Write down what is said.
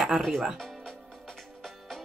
Arriba.